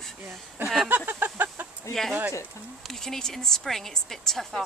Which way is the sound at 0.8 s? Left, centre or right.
Right.